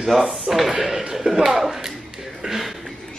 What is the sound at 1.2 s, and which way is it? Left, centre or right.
Speech, centre.